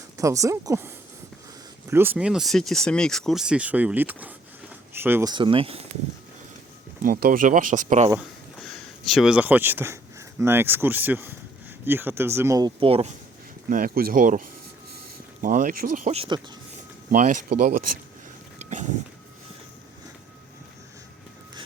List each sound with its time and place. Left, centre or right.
0.2 s speech: centre
7.0 s speech: right
8.1 s speech: centre; by 13.1 s right
13.7 s speech: right
17.7 s speech: right
18.6 s a sound: right